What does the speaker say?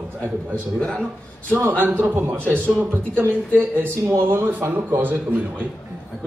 Ecco qua, adesso arriveranno. Sono antropomorfi, cioè sono praticamente, si muovono e fanno cose come noi. Ecco.